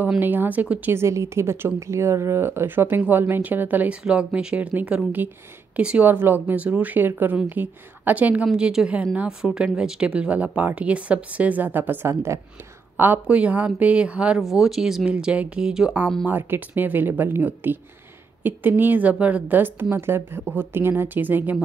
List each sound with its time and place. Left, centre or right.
0.2 s a woman's voice: right
0.9 s a woman's voice: right
4.0 s speech: centre
6.0 s a woman's voice: right
8.5 s a woman's voice: centre
16.3 s a woman's voice: right